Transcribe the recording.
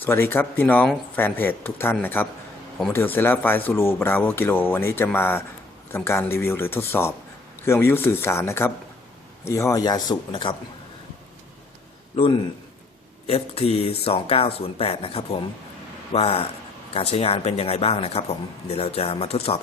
สวัสดีครับพี่น้องแฟนเพจทุกท่านนะครับ ผมเทล Sierra 5 Zulu Bravo Kilo วันนี้จะมาทำการรีวิวหรือทดสอบเครื่องวิทยุสื่อสารนะครับ ยี่ห้อยาสุนะครับ รุ่น FT 2908นะครับผม ว่าการใช้งานเป็นยังไงบ้างนะครับผมเดี๋ยวเราจะมาทดสอบ